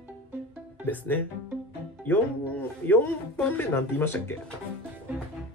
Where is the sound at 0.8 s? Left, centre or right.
Left.